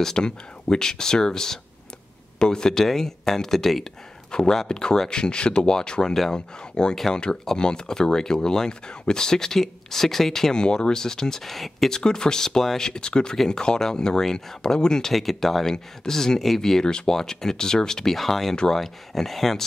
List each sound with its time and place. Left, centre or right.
0.0 s speech: centre
4.3 s speech: left; by 11.9 s centre
11.9 s speech: centre
15.1 s speech: centre
16.8 s speech: centre